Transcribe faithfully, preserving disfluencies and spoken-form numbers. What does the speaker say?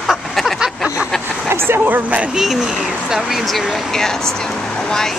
I said we're Mahinis. That means you're a guest in Hawaii.